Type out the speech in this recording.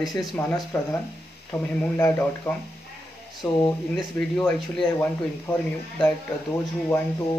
This is Manas Pradhan from hemunda.com. So in this video actually I want to inform you that those who want to